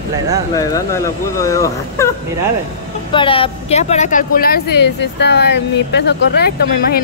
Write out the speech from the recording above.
La edad. La edad no se la puso de dos. Mira, ve. ¿Qué es para calcular si estaba en mi peso correcto, me imagino.